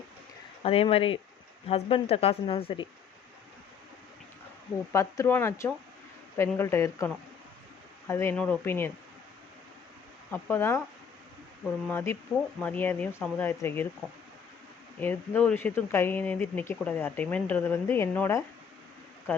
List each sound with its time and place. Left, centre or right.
0.6 s a woman's voice: left
4.9 s speech: centre
10.3 s speech: centre
11.9 s speech: centre
14.9 s speech: centre